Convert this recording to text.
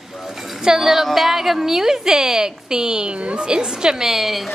It's a little bag of music things, instruments.